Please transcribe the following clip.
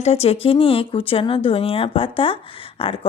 এটা চেখে নিয়ে কুচানো ধনিয়া পাতা আর।